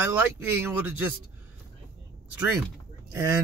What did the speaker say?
I like being able to just stream. And